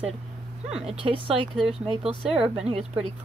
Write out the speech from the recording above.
Said, it tastes like there's maple syrup, and he was pretty